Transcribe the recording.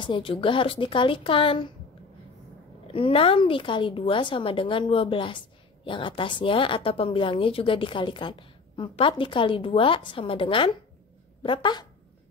Juga harus dikalikan. 6 dikali 2 sama dengan 12. Yang atasnya atau pembilangnya juga dikalikan. 4 dikali 2 sama dengan berapa?